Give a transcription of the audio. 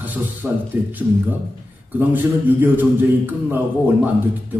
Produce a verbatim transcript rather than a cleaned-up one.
다섯 살 때쯤인가? 그 당시에는 육이오 전쟁이 끝나고 얼마 안 됐기 때문에.